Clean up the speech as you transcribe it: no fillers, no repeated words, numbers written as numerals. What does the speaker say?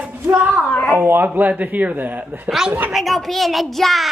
Jar. Oh, I'm glad to hear that. I never go pee in a jar.